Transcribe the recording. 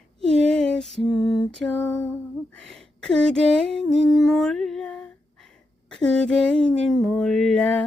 예순정 그대는 몰라, 그대는 몰라.